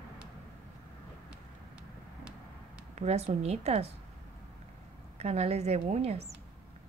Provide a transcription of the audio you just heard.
Puras uñitas. Canales de uñas.